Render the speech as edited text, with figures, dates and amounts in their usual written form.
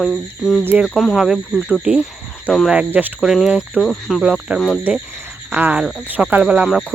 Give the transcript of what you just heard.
যেরকম হবে ভুল ত্রুটি তোমরা অ্যাডজাস্ট করে নিও একটু ব্লগটার মধ্যে। আর সকালবেলা আমরা খুব।